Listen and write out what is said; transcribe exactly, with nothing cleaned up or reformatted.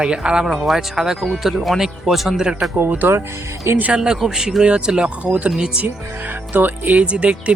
আর আমার হোয়াইট সাদা কবুতর অনেক পছন্দের একটা কবুতর। ইনশাল্লাহ খুব শীঘ্রই হচ্ছে লক্ষা কবুতর নিচ্ছি। তো এই যে দেখতে।